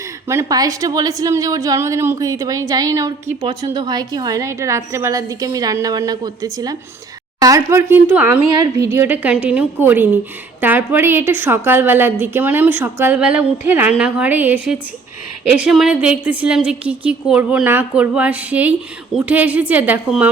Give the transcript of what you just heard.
মানে পায়েসটা বলেছিলাম যে ওর জন্মদিনে মুখে দিতে পারিনি, জানি না ওর কী পছন্দ হয় কি হয় না। এটা রাত্রেবেলার দিকে আমি রান্না বান্না করতেছিলাম। তারপর কিন্তু আমি আর ভিডিওটা কন্টিনিউ করিনি। তারপরে এটা সকালবেলার দিকে, মানে আমি সকালবেলা উঠে রান্নাঘরে এসেছি, এসে মানে দেখতেছিলাম যে কি কি করব না করব। আর সেই উঠে এসেছি, আর দেখো।